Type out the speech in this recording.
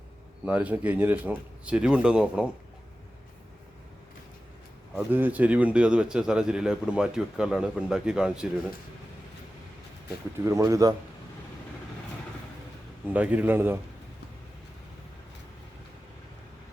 4 ദിവസം കഴിഞ്ഞ ശേഷം ചെരിവുണ്ടോ നോക്കണം. അത് ചെരിവുണ്ട്, അത് വെച്ച സ്ഥലം ശരിയല്ല, ഇപ്പോൾ മാറ്റി വെക്കാനുള്ളതാണ്. ഇപ്പം ഉണ്ടാക്കി കാണിച്ചു തരികയാണ്. കുറ്റി കുരുമുളക് ഇതാ ഉണ്ടാക്കിയിട്ടുള്ളതാണ് ഇതാ.